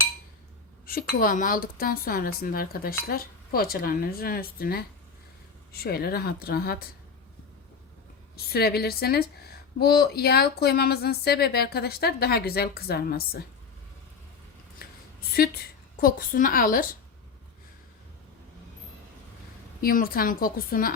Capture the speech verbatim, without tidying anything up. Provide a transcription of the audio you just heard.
Şu kıvamı aldıktan sonrasında arkadaşlar poğaçalarınızın üstüne şöyle rahat rahat sürebilirsiniz. Bu yağ koymamızın sebebi arkadaşlar daha güzel kızarması. Süt kokusunu alır. Yumurtanın kokusunu.